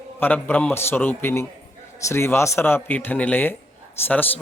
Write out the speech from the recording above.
పరబ్రహ్మ స్వరూపిణి శ్రీ వాసరాపీఠ నిలయే.